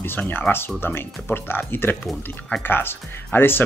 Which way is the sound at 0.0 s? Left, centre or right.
Left.